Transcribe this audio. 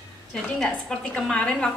Jadi nggak seperti kemarin waktu.